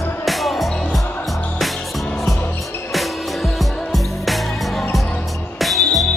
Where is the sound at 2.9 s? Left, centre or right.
Centre.